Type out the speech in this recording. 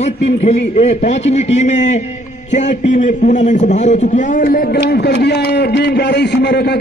Team खेली, पांचवी team है, चार टीम एक टूर्नामेंट से बाहर हो चुकी है और लेग ग्लांस कर दिया है, गेंद जा रही सीमा रेखा।